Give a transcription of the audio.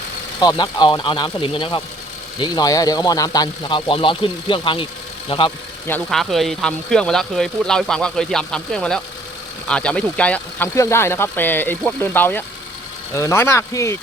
ชอบนักเอาน้ำสนิมกันนะครับเดี๋ยวอีกหน่อยเดี๋ยวก็หม้อน้ำตันนะครับ ความร้อนขึ้นเครื่องพังอีกนะครับเนี่ยลูกค้าเคยทำเครื่องมาแล้วเคยพูดเล่าให้ฟังว่าเคยทำเครื่องมาแล้ว อาจจะไม่ถูกใจอะทำเครื่องได้นะครับ แต่ไอ้พวกเดินเบาเนี่ย น้อยมากที่